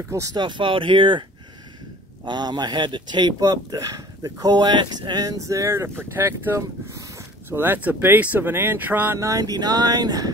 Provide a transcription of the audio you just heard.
Stuff out here. I had to tape up the coax ends there to protect them. So that's the base of an Antron 99.